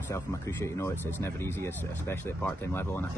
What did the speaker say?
Myself and Makusha, you know, it's never easy, especially at part-time level, and I